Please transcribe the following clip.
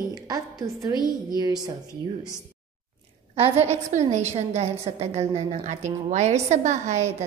Up to 3 years of use. Other explanation, dahil sa tagal na ng ating wire sa bahay.